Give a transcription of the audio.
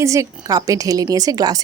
যে কাপে ঢেলে নিয়েছে, গ্লাসে।